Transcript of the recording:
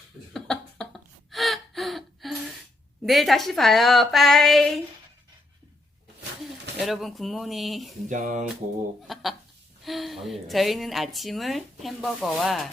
내일 다시 봐요. Bye. 여러분, good morning. 된장국. 방이에요. 저희는 아침을 햄버거와